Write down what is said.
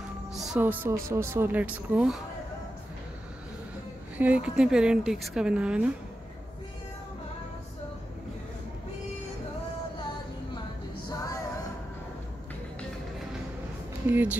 So let's go. ये कितने प्यारे एंटीक्स का बना हुआ है ना। ये।